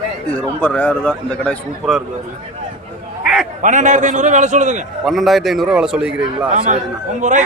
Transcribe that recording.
இது ரொம்ப ரேரு தான். இந்த கடாய் சூப்பராக இருக்கு பாருங்க. 12,500 விலை சொல்லுதுங்க. 12,500 விலை சொல்லிக்கிறீங்களா? சரிண்ணா. 9 ரூபாய்க்கு.